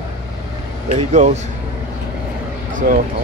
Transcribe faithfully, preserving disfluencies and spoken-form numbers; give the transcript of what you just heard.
There he goes. So.